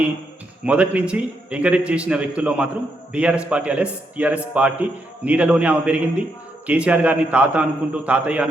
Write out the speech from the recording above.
మొదటి నుంచి ఎంకరేజ్ చేసిన వ్యక్తుల్లో మాత్రం BRS party alias TRS party నీడలోనే ఆమె పెరిగింది. కేసీఆర్ గారిని తాత అనుకుంటూ, తాతయ్య.